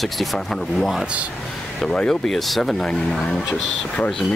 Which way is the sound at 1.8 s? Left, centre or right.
Centre.